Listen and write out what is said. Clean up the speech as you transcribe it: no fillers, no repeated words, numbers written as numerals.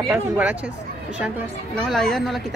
Para sus guaraches, sus chanclas. No, la Adidas no la quitaron.